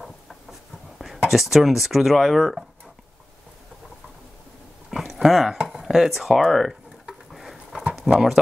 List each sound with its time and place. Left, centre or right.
0.0 s writing: centre
4.9 s dog: centre
5.8 s speech: centre
7.1 s a sound: centre
8.1 s speech: centre